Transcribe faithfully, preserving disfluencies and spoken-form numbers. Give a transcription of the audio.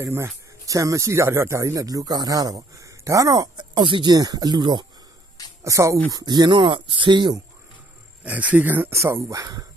ဒီမှာခြံမရှိတာတော့ဒါကြီးနဲ့ဒီလိုကာထားတာပေါ့။ဒါကတော့အောက်ဆီဂျင်အလူတော်အဆောက်အဦအရင်တော့ဆေးရုံအဲဆေးခန်းအဆောက်အဦပါ။